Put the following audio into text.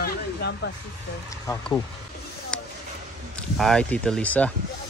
Grandpa's sister. Oh, cool. Hi, Tita Lisa.